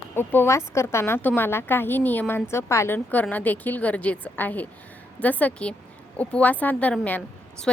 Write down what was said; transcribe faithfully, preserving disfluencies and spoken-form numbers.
उपवास करताना तुम्हाला काही नियमांचं पालन करणं देखील गरजेचं आहे. जसं की उपवासादरम्यान.